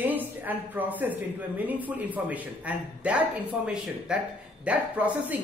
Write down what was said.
Changed and processed into a meaningful information, and that information, that processing.